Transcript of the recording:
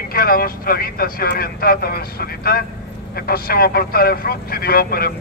Affinché la nostra vita sia orientata verso di te e possiamo portare frutti di opere.